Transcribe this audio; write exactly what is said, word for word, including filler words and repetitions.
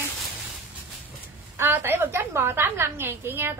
À, tẩy bào chết bò tám mươi lăm ngàn chị nha.